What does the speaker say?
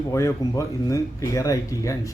പോയി നോക്കുമ്പോൾ ഇന്ന് ക്ലിയർ ആയിട്ടില്ല.